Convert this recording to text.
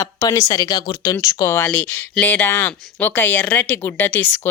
తప్పనిసరిగా గుర్తుంచుకోవాలి. లేదా ఒక ఎర్రటి గుడ్డ తీసుకొని.